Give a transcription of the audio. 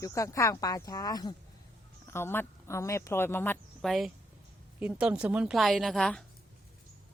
อยู่ข้างๆป่าช้า เอาแม่พลอยมามัดไว้ กินต้นสมุนไพรนะคะ